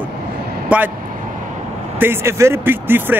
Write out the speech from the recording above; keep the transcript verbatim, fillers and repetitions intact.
But there is a very big difference.